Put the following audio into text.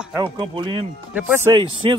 É um Campolino. Depois 600.